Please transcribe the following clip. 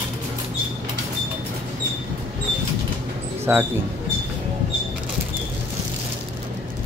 Saging.